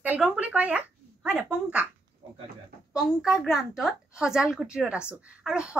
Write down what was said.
তেলগৰম বুলি কয় ইয়াক, হয় নাই? পংকা গ্ৰাণ্টত সজাল কুটিৰত আছো আৰু।